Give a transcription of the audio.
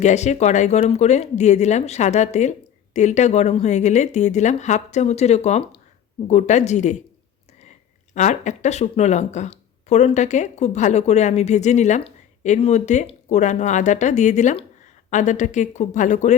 গ্যাসে কড়াই গরম করে দিয়ে দিলাম সাদা তেল। তেলটা গরম হয়ে গেলে দিয়ে দিলাম হাফ চামচেরও কম গোটা জিরে আর একটা শুকনো লঙ্কা। ফোড়নটাকে খুব ভালো করে আমি ভেজে নিলাম। এর মধ্যে কোরানো আদাটা দিয়ে দিলাম। আদাটাকে খুব ভালো করে